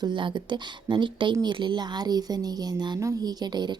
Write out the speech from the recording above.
ಆಗುತ್ತೆ. ನನಗೆ ಟೈಮ್ ಇರಲಿಲ್ಲ, ಆ ರೀಸನಿಗೆ ನಾನು ಹೀಗೆ ಡೈರೆಕ್ಟ್.